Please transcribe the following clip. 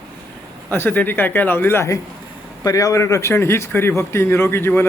असं त्यांनी काय काय लावलेलं आहे. पर्यावरण रक्षण हीच खरी भक्ती, निरोगी जीवन.